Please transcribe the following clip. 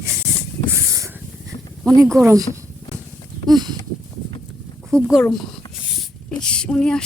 অনেক গরম, খুব গরম। ইস, উনি।